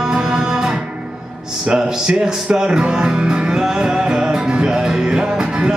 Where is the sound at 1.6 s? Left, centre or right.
Centre.